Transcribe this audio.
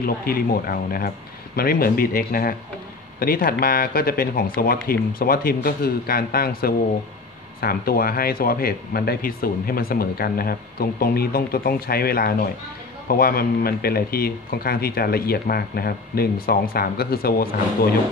ลบที่รีโมทเอานะครับ มันไม่เหมือน Beat X นะฮะ ตอนนี้ถัดมาก็จะเป็นของ Swap Trim Swap Trim ก็คือการตั้ง servo 3 ตัวให้ Swash Plate มันได้pitch ศูนย์ให้มันเสมอกันนะครับ ตรงนี้ต้องใช้เวลาหน่อย เพราะว่ามันเป็นอะไรที่ค่อนข้างที่จะละเอียดมากนะครับ 1 2 3 ก็คือ servo 3 ตัวยก